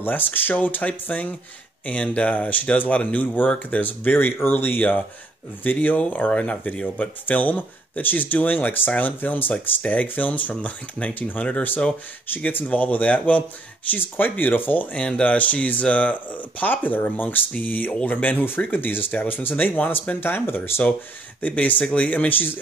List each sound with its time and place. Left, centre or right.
0.0 s speech: left
12.4 s speech: left
15.0 s speech: centre
15.2 s speech: left
21.4 s speech: left